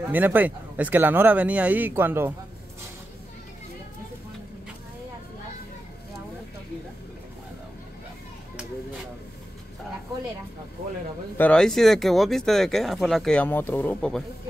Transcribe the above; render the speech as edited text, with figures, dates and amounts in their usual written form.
Mire, pues, es que la Nora venía ahí cuando... La cólera. Pero ahí sí, de que vos viste de qué, fue la que llamó otro grupo, pues.